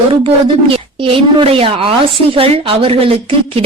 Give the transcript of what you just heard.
ஒருபோதும் என்னுடைய ஆசிகள் அவர்களுக்கு.